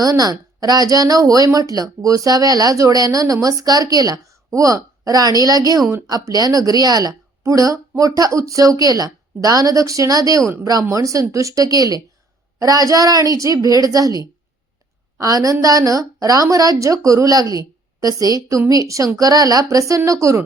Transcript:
नांद. राजानं होय म्हटलं. गोसाव्याला जोड्यानं नमस्कार केला व राणीला घेऊन आपल्या नगरी आला. पुढं मोठा उत्सव केला. दानदक्षिणा देऊन ब्राह्मण संतुष्ट केले. राजा राणीची भेट झाली. आनंदानं रामराज्य करू लागली. तसे तुम्ही शंकराला प्रसन्न करून.